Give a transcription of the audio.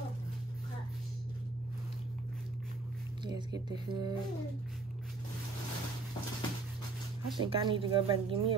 Yes, get the hood. I think I need to go back and get me a